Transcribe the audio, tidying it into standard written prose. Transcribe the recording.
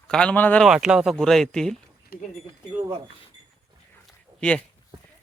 काल मला जरा वाटला होता गुरा येतील. तिकडे तिकडे तिकडे उभा राहा. ये.